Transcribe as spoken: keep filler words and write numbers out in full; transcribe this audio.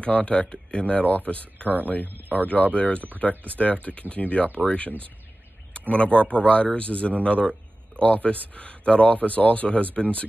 Contact in that office currently. Our job there is to protect the staff to continue the operations. One of our providers is in another office. That office also has been